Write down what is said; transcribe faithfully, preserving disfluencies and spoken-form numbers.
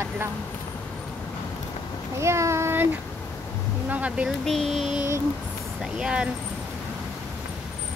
Lang. Ayan. May mga buildings. Ayan.